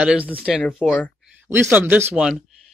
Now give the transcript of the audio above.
That is the standard 4. At least on this one.